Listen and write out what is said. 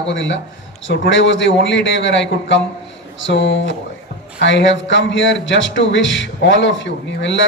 ಆಗೋದಿಲ್ಲ. So today was the only day where I could come. So I have come here just to wish all of you, ನೀವೆಲ್ಲರೂ.